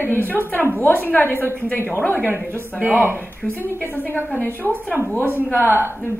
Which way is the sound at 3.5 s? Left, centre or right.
Left.